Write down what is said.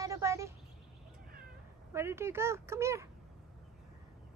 Everybody. Where did you go? Come here.